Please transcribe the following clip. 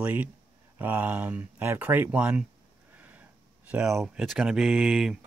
Elite. I have crate 1, so it's going to be